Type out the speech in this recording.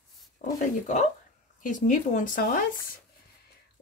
Oh, there you go. He's newborn size.